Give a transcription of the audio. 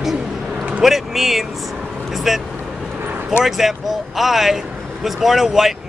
What it means is that, for example, I was born a white